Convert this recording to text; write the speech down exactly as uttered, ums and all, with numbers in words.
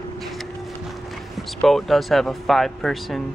This boat does have a five-person.